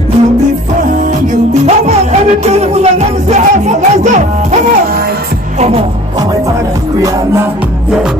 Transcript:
You'll be fine, you'll be Come on, every beautiful land, let me see your hands up. Let's go. Come on. Come on, oh my father, Rihanna, yeah.